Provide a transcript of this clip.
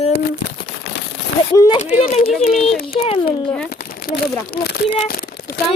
Na chwilę będziecie mieli ciemno. Dobra. Na chwilę.